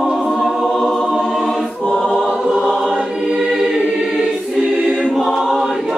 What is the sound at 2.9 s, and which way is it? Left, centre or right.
Choir, centre.